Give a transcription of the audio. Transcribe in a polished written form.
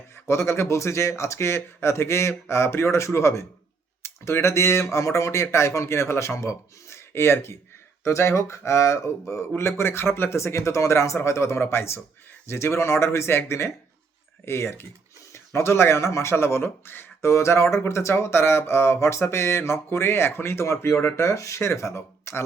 গতকালকে বলছি যে আজকে থেকে প্রি অর্ডার শুরু হবে। তো এটা দিয়ে মোটামুটি একটা আইফোন কিনে ফেলা সম্ভব, এই আর কি। তো যাই হোক, উল্লেখ করে খারাপ লাগতেছে, কিন্তু তোমাদের আনসার হয়তো বা তোমরা পাইছো যে যে পরিমাণ অর্ডার হয়েছে একদিনে, এই আর কি। নজর লাগাও না, মাশাআল্লাহ বলো। তো যারা অর্ডার করতে চাও তারা হোয়াটসঅ্যাপে নক করে এখনই তোমার প্রি অর্ডারটা সেরে ফেলো।